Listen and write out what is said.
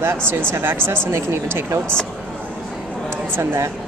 That students have access and they can even take notes and send that.